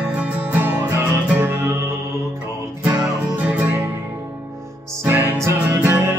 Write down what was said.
On a hill called Calvary stands an